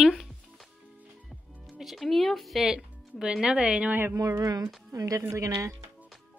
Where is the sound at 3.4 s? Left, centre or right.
Centre.